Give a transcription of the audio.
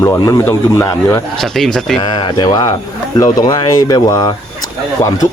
ร้อนมันไม่ต้องจุ่มน้ำใช่ไหม Steam steam แต่ว่าเราต้องให้แบบว่าความสุก